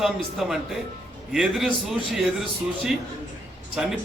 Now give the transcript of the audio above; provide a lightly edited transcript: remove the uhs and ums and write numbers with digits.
ఇస్తామంటే ఎదురు చూసి ఎదురు చూసి.